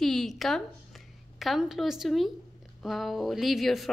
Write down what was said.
Come, come close to me. Wow, leave your.